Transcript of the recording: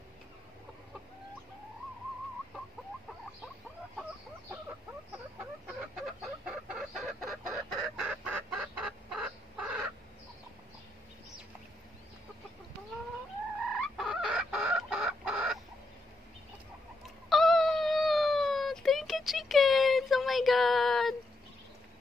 Oh, thank you, chickens. Oh my God.